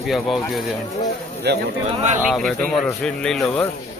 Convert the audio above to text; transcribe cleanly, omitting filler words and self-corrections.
રૂપિયા ભાવ થયો છે. હા ભાઈ, તમારો સીન લઈ લો બસ.